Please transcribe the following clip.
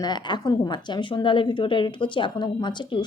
এখন ঘুমাচ্ছে। আমি সন্ধ্যাবেলায় ভিডিওটা এডিট করছি, এখনও ঘুমাচ্ছে।